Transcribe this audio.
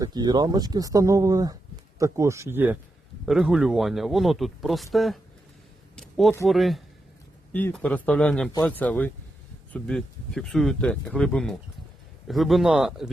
Такі рамочки встановлені. Також є регулювання. Воно тут просте, отвори, і переставлянням пальця ви собі фіксуєте глибину. Глибина.